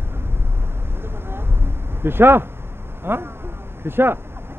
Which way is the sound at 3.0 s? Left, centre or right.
Right.